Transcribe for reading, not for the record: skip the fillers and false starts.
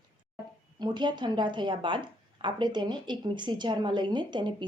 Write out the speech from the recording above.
મુઠિયા ઠંડા થયા બાદ આપણે તેને એક મિક્સી જારમાં લઈને તેને.